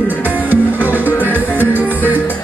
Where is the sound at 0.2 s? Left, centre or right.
Right.